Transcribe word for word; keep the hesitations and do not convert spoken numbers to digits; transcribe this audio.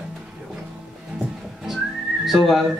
Szóval.